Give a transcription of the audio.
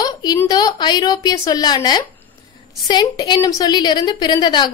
இந்தோ ஐரோப்பிய சொல்லான சென்ட் என்னும் சொல்லிலிருந்து பிறந்ததாகும்.